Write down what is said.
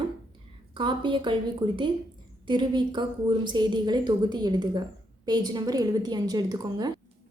காப்பிய கல்வி குறித்து திருவிக கூறும் செய்திகளை தொகுத்து எழுதுக. பேஜ் நம்பர் 75 எடுத்துக்கோங்க.